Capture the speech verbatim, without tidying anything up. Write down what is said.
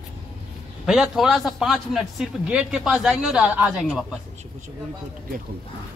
भैया थोड़ा सा पाँच मिनट सिर्फ गेट के पास जाएंगे और आ, आ जाएंगे वापस। गेट खोल।